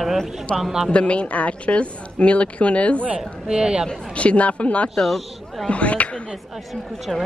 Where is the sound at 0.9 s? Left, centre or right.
Left.